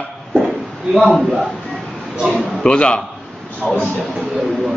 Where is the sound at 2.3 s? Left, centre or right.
Centre.